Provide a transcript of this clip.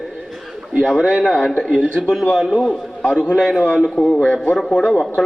ఎవరైనా అంటే ఎలిజిబుల్ వాళ్ళు, అర్హులైన వాళ్ళు ఎవ్వరు కూడా ఒక్కళ్ళు.